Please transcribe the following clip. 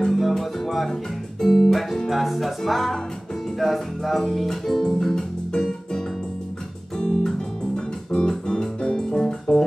I was walking. When she passes, I smile, she doesn't love me.